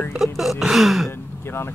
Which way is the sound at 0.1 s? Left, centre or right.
Centre.